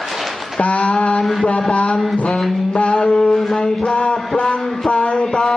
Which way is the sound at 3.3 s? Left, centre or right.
Centre.